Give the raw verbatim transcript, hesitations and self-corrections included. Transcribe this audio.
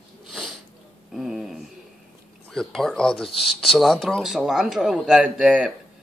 Mm. We got part oh the cilantro. Cilantro. We got the.